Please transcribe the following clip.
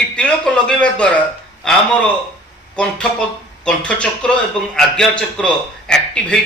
ତିଳକ ଲଗେଇବା ଦ୍ୱାରା ଆମର କଣ୍ଠଚକ୍ର ଏବଂ ଆଜ୍ଞାଚକ୍ର ଆକ୍ଟିଭ।